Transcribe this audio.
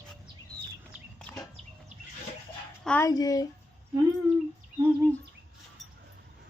Hi Jay.